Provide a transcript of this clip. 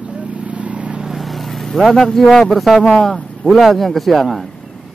Landak Jiwa bersama bulan yang kesiangan.